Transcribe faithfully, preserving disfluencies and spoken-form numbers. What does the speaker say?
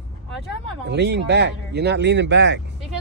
I drive my mom's car Lean back. Better. You're not leaning back. Because